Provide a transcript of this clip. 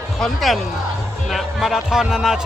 ขอนแก่น นะมาราธอนนานา